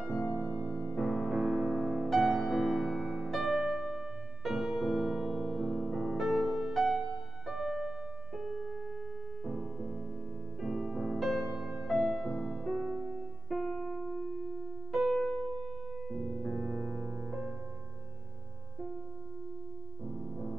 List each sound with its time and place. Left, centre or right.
0.1 s music: left
0.9 s music: centre
9.4 s music: centre
20.1 s music: centre